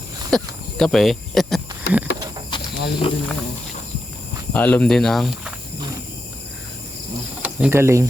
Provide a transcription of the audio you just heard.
Kape. Alom din yun. Alom din ang. Ang galing.